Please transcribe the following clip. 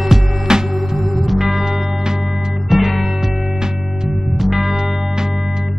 (no speech)